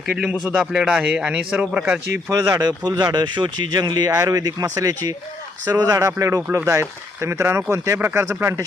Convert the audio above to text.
लिंबूसुद्धा आपल्याकडे आहे आणि सर्व प्रकारची फळझाडं, फुलझाडं, शोची, जंगली, आयुर्वेदिक, मसाल्याची सर्व झाडं आपल्याकडे उपलब्ध आहेत. तर मित्रांनो, कोणत्याही प्रकारचं प्लांटेशन.